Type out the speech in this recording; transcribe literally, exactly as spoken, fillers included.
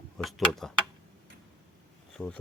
Ось тут. Тут.